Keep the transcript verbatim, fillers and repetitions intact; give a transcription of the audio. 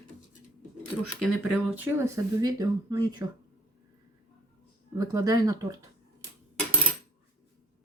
Трошки не приловчилася до відео, ну нічого. Викладаю на торт.